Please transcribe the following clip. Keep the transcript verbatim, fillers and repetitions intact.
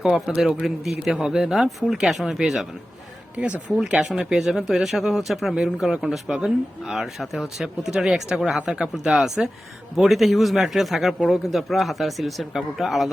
আপনাদের অগ্রিম দিতে হবে না, ফুল ক্যাশ অনে পেয়ে যাবেন, ঠিক আছে? ফুল ক্যাশ অনে পেয়ে যাবেন। তো এটার সাথে হচ্ছে আপনারা maroon colour contrast পাবেন, আর সাথে হচ্ছে প্রতিটারই এক্সট্রা করে হাতার কাপড় দেওয়া আছে। বডিতে হিউজ ম্যাটেরিয়াল থাকার পরেও কিন্তু আপনারা হাতার স্লিভসের কাপড়টা আলাদা।